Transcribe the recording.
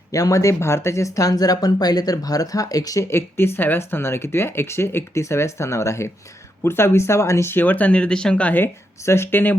यामध्ये भारताचे स्थान जर आपण पाहिले तर भारत हा 131व्या स्थानावर आहे. कितव्या? 131व्या स्थानावर आहे. पुढचा 20वा आणि शेवटचा निर्देशांक आहे सस्टेनेबल.